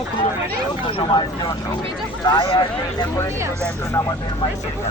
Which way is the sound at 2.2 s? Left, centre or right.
Left.